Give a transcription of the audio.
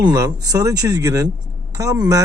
Bulunan sarı çizginin tam